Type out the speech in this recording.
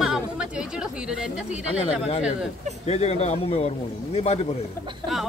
അമ്മൂമ്മ ചേച്ചിയുടെ സീരിയൽ, എന്റെ സീരിയൽ അല്ല. പക്ഷേ അത് ചേച്ചി കണ്ട അമ്മൂമ്മ ഓർമ്മ വന്നു. നീ മാറ്റി പറയരുത്. ആ.